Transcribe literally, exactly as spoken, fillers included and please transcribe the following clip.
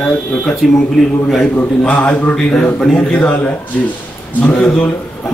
कच्ची मूंगफली वो भी हाई प्रोटीन है। हाँ, हाई प्रोटीन है, पनीर की दाल है जी, मंकी।